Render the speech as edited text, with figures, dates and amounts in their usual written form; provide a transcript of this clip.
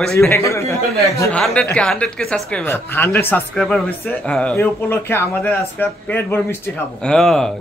100K subscriber, 100 subscriber হয়েছে। এই উপলক্ষে আমাদের আজকে পেট ভরে মিষ্টি খাবো। হ্যাঁ।